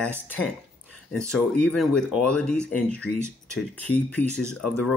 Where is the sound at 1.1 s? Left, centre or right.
Centre.